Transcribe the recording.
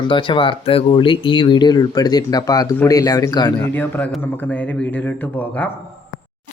സന്തോഷ വാർത്ത കൂടി ഈ വീഡിയോയിൽ ഉൾപ്പെടുത്തിയിട്ടുണ്ട്. അപ്പോൾ അതും കൂടി എല്ലാവരും കാണുക. വീഡിയോ പ്രകാരം നമുക്ക് നേരെ വീഡിയോയിലോട്ട് പോകാം.